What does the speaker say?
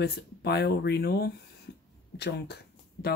With Biorenewal, junk.